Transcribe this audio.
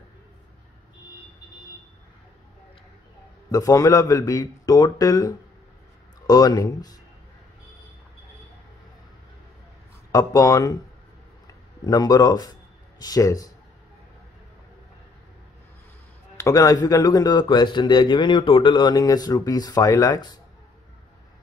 The formula will be total earnings upon number of shares. Okay, now if you can look into the question, they are giving you total earning is rupees 5 lakhs.